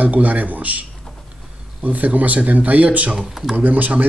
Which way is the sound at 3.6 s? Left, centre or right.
Right.